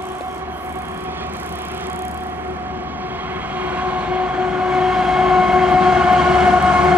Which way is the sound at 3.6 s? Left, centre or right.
Centre.